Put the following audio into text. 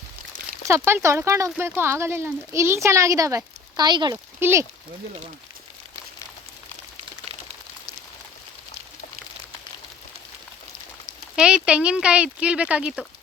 ಚಪ್ಪಲ್ ತೊಳ್ಕೊಂಡು ಹೋಗ್ಬೇಕು, ಆಗಲಿಲ್ಲ ಅಂದ್ರೆ. ಇಲ್ಲಿ ಚೆನ್ನಾಗಿದಾವೆ ಕಾಯಿಗಳು ಇಲ್ಲಿ. ಬಂದಿಲ್ಲವಾ? ಏಯ್, ತೆಂಗಿನಕಾಯಿ ಇದು ಕೀಳ್ಬೇಕಾಗಿತ್ತು.